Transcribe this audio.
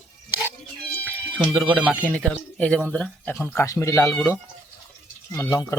সুন্দর করে মাখিয়ে নিতে হবে। এই যে বন্ধুরা, এখন কাশ্মীরি লাল গুঁড়ো, লঙ্কার।